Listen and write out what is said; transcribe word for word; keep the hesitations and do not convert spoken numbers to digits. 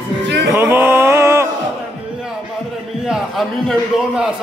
¿Cómo? Madre mía, madre mía, a mí neuronas.